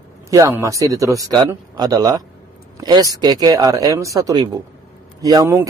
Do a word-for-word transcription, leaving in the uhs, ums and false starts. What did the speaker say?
Yang masih diteruskan adalah S K K R M seribu yang mungkin.